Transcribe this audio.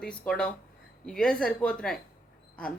తీసుకోవడం ఇవే సరిపోతున్నాయి.